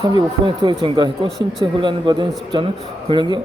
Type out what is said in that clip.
35% 증가했고 신체 훈련을 받은 집단은 근력이.